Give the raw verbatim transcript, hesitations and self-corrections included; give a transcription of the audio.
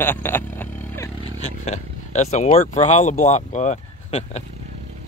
That's some work for Hollow Block, boy.